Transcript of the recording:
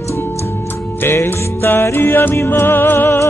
Estaría mi madre.